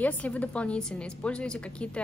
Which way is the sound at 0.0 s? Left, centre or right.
Centre.